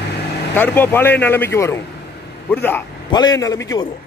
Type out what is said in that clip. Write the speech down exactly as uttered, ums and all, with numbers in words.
Turbo பழைய நிலைமைக்கு வரும். புரியுதா? பழைய நிலைமைக்கு வரும்.